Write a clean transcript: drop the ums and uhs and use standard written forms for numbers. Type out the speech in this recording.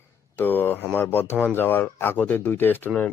তো আমার বর্ধমান যাওয়ার আগতে দুইটা স্টেশনের।